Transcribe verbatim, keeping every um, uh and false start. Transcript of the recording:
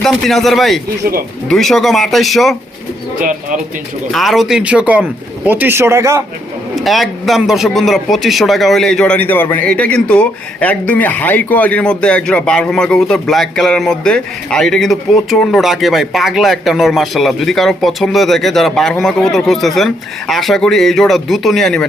একদম তিন হাজার ভাই। দুইশো কম। দুইশো কম, আঠাইশশো। যান, আরো তিনশো কম। আরও তিনশো কম, পঁচিশশো টাকা একদম। দর্শক বন্ধুরা, পঁচিশশো টাকা হইলে এই জোড়া নিতে পারবেন। এটা কিন্তু একদমই হাই কোয়ালিটির মধ্যে এক জোড়া বারহমা কবুতর, ব্ল্যাক কালারের মধ্যে। আর এটা কিন্তু প্রচণ্ড ডাকে ভাই, পাগলা একটা নর মার্শাল্লাহ। যদি কারো পছন্দ হয়ে থাকে, যারা বারহমা কবুতর খুঁজতেছেন, আশা করি এই জোড়া দ্রুত নিয়ে নেবেন।